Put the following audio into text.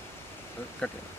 ಕಟ್ಟಿ.